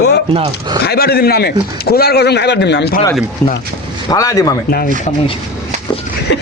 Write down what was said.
না। খাইবার দিম না আমি, খোদার কসম খাইবার দিম না আমি, ফালা দিম। না। ফালা দিম আমি। না, আমি খামো।